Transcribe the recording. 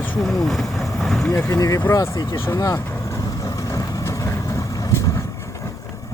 Шуму, ніякої не вібрації, тишина.